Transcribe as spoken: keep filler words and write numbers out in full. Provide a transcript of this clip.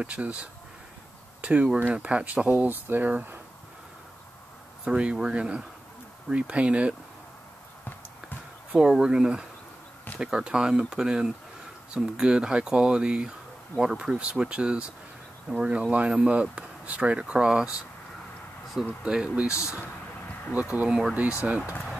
Switches. Two, we're going to patch the holes there. Three, we're going to repaint it. Four, we're going to take our time and put in some good high quality waterproof switches, and we're going to line them up straight across so that they at least look a little more decent.